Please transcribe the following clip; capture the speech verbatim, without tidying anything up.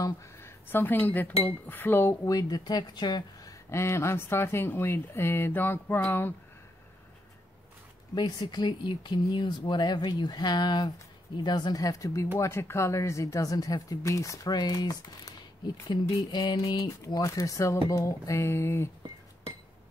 Something that will flow with the texture. And I'm starting with a dark brown. Basically, you can use whatever you have. It doesn't have to be watercolors, it doesn't have to be sprays. It can be any water soluble uh,